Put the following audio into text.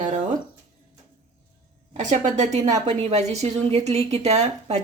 आहोत. अशा पद्धतीनं आपण ही भाजी शिजवून घेतली की त्या भाजी.